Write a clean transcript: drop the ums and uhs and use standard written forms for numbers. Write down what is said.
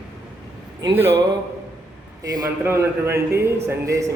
ఇందులో ఈ మంత్రం ఉన్నటువంటి సందేశం.